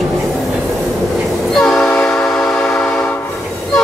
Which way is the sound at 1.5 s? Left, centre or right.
Centre.